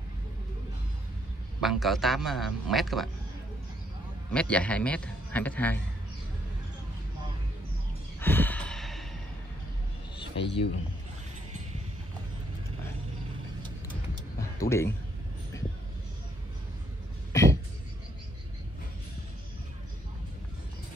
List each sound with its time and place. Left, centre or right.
1.6 s a man's voice: centre
4.3 s a man's voice: centre
8.2 s sigh: centre
10.3 s a man's voice: left
14.6 s speech: centre
17.3 s throat clearing: centre